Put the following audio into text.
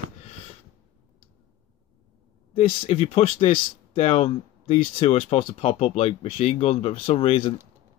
This, if you push this down, these two are supposed to pop up like machine guns, but for some reason,